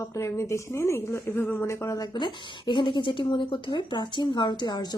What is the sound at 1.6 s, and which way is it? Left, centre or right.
Speech, left.